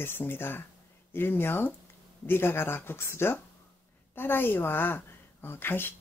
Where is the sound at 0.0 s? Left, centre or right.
Left.